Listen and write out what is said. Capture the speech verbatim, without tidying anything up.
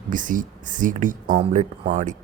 ಬಿಸಿ ಸೀಗಡಿ ಆಮ್ಲೆಟ್ ಮಾಡಿ.